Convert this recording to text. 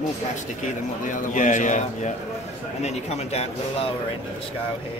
More plasticky than what the other ones are. Yeah. And then you're coming down to the lower end of the scale here.